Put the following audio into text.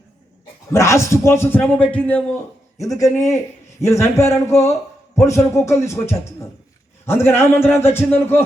మరి ఆస్తి కోసం శ్రమ పెట్టిందేమో. ఎందుకని వీళ్ళు చంపారనుకో పోలీసులు కుక్కలు తీసుకొచ్చేస్తున్నారు. అందుకని ఆ మంత్రాన్ని తెచ్చిందనుకో.